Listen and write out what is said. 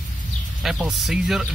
Apple Cider.